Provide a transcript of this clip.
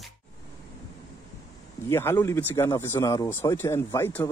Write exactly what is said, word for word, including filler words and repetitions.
Ja, hallo liebe Zigarren-Aficionados, heute ein weiteres